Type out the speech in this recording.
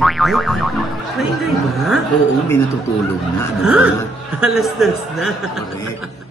Ay, maingay ba? Oo, may natutulog na. Ano ba? 2:00 na. Correct.